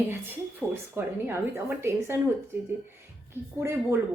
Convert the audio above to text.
গেছে, ফোর্স করেনি। আমি তো আমার টেনশন হচ্ছে যে কী করে বলবো।